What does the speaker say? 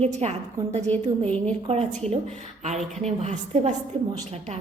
গেছে আধ ঘন্টা যেহেতু মেরিনেট করা ছিল। আর এখানে ভাজতে ভাজতে মশলাটা।